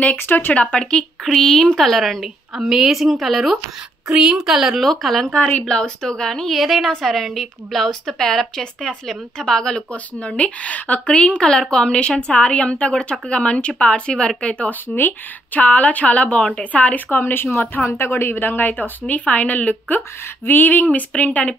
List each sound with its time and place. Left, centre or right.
0.3 s a woman's voice: left
0.7 s speech: left
1.2 s a woman's voice: centre
2.5 s a woman's voice: centre
4.2 s a woman's voice: centre
4.7 s a woman's voice: centre
6.5 s a woman's voice: centre
6.9 s a woman's voice: centre
10.2 s speech: left
14.7 s speech: left
17.2 s speech: left
17.8 s a woman's voice: left